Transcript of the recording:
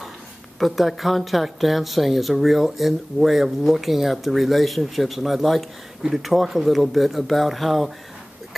But that contact dancing is a real way of looking at the relationships, and I'd like you to talk a little bit about how